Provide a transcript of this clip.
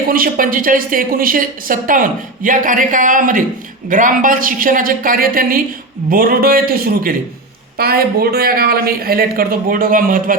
1945 ते 1957 या कार्यकाळामध्ये ग्रामबाल शिक्षणाचे कार्य त्यांनी बोर्डो येथे सुरू केले. पहा, हे बोर्डो या गावाला मी हायलाईट करतो. बोर्डो गाव महत्त्वाचं.